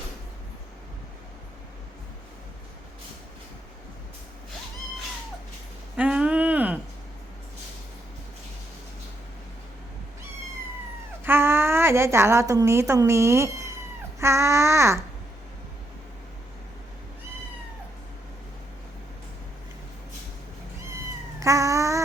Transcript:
อืม ค่ะยายจ๋ารอตรงนี้ตรงนี้ ค่ะ ค่ะ